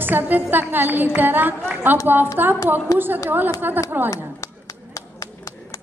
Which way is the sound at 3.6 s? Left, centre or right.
Right.